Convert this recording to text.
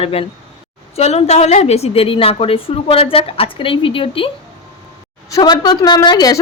পারবেন। চলুন তাহলে বেশি দেরি না করে শুরু করা যাক আজকের এই ভিডিওটি। সবার প্রথমে আমরা গ্যাস